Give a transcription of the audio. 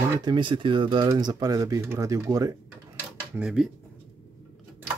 Nemojte misliti da radim za pare da bi uradio gore. Ne bi.